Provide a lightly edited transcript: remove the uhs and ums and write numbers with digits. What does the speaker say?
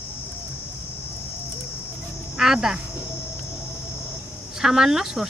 আদা, সামান্য সরষে।